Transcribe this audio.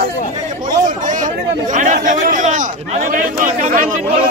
Under 71.